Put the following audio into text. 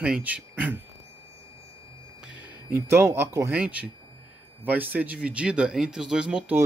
Corrente. Então a corrente vai ser dividida entre os dois motores.